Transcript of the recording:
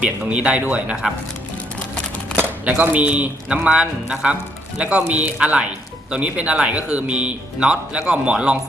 ปลี่ยนตรงนี้ได้ด้วยนะครับ แล้วก็มีน้ำมันนะครับ แล้วก็มีอะไหล่ตรงนี้เป็นอะไหล่ก็คือมีน็อตแล้วก็หมอนรอง